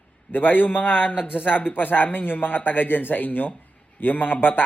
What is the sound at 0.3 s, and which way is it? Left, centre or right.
A man's voice, left.